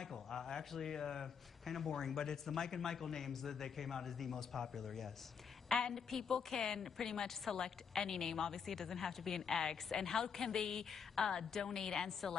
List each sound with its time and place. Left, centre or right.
0.0 s a man's voice: centre
5.7 s a woman's voice: left
5.9 s a man's voice: centre
6.3 s a woman's voice: left